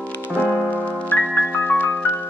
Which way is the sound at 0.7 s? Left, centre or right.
Left.